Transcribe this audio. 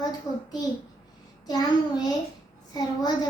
होती. त्यामुळे सर्व.